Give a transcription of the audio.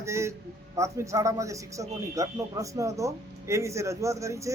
જે પ્રાથમિક શાળામાં જે શિક્ષકોની ઘટનો પ્રશ્ન હતો એ વિશે રજૂઆત કરી છે.